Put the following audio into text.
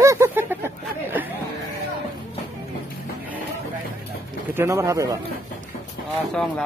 Gede nomor HP, Pak. 08.